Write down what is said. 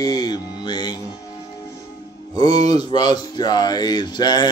Whose broad stripes.